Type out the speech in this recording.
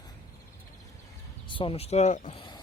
Sonuçta.